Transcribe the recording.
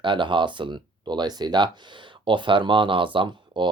Elhasıl dolayısıyla o ferman-ı azam, o